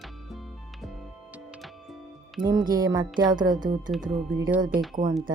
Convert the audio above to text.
ನಿಮಗೆ ಮತ್ತಾವುದ್ರದ್ದು ವೀಡಿಯೋ ಬೇಕು ಅಂತ.